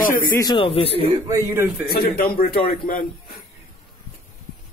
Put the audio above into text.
Patience, obviously. Well, you don't think. Such a dumb rhetoric, man.